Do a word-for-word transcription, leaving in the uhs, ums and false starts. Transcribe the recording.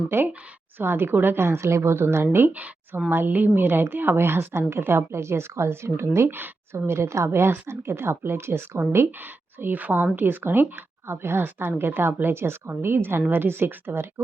ఉంటే సో అది కూడా క్యాన్సిల్ అయిపోతుందండి. సో మళ్ళీ మీరైతే అభయహస్తానికి అయితే అప్లై చేసుకోవాల్సి ఉంటుంది. సో మీరైతే అభయహస్తానికి అయితే అప్లై చేసుకోండి. సో ఈ ఫామ్ తీసుకొని అభయహస్తానికి అయితే అప్లై చేసుకోండి జనవరి సిక్స్త్ వరకు.